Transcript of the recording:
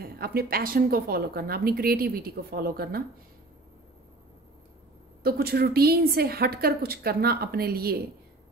अपने पैशन को फॉलो करना, अपनी क्रिएटिविटी को फॉलो करना। तो कुछ रूटीन से हटकर कुछ करना अपने लिए।